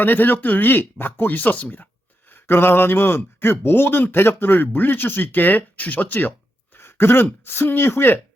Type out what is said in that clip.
대적들이 막고 있었습니다. 그러나 하나님은 그 모든 대적들을 물리칠 수 있게 주셨지요. 그들은 승리 후에